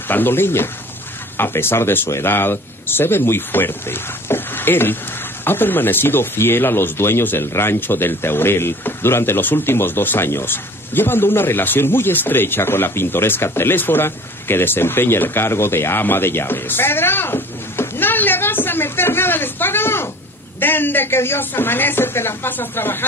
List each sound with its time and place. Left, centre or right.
0.1 s speech: left